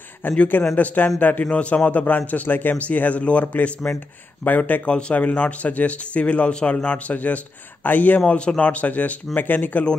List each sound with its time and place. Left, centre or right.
0.2 s a man's voice: left
1.5 s a man's voice: left
4.8 s a man's voice: left
8.3 s a man's voice: left